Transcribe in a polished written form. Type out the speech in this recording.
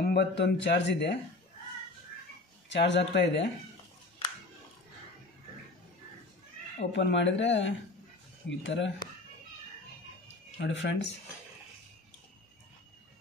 81 charge ಇದೆ, charge ಆಗ್ತಾ ಇದೆ. ಓಪನ್ ಮಾಡಿದರೆ ಈ ಥರ ನೋಡಿ ಫ್ರೆಂಡ್ಸ್.